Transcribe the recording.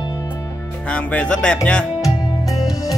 Hàng về rất đẹp nha.